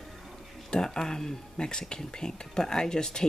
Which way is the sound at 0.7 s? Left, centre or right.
Centre.